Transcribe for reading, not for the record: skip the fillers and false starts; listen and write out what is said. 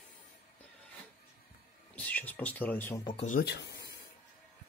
Сейчас постараюсь вам показать.